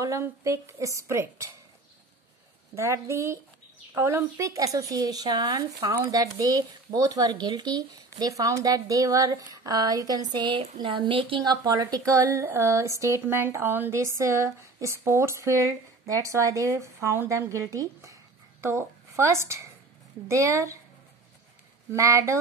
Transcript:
Olympic spirit. That the Olympic Association found that they both were guilty. They found that they were, you can say, making a political statement on this sports field. That's why they found them guilty. So first, their medal.